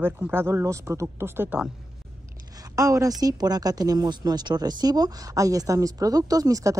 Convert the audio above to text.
Haber comprado los productos de Dawn. Ahora sí, por acá tenemos nuestro recibo. Ahí están mis productos, mis